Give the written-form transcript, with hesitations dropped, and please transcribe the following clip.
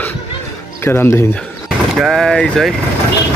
क्या राम्रो देखिन्छ गाइस है।